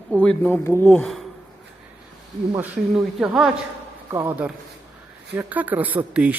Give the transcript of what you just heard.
Видно було і машину, і тягач в кадр. Яка красотища.